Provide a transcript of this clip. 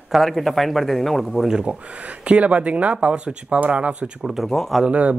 Colour கிட்ட பயன்படுத்திங்கன்னா உங்களுக்கு புரிஞ்சிருக்கும். கீழே பார்த்தீங்கன்னா பவர் சுவிட்ச், power on off சுவிட்ச் கொடுத்துருக்கோம். அது வந்து